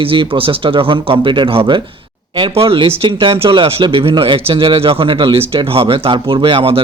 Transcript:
প্রসেসটা যখন কমপ্লিটেড হবে, এরপর লিস্টিং টাইম চলে আসলে বিভিন্ন এক্সচেঞ্জারে যখন এটা লিস্টেড হবে, তার পূর্বে আমাদের।